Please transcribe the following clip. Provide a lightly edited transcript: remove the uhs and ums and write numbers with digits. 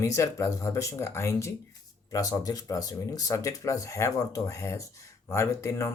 Is R plus ভার্বের সঙ্গে ING plus object plus remaining, subject plus have অথবা has, ভার্বের 3 নম্বর।